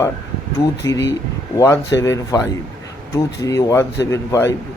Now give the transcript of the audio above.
23175, 23175।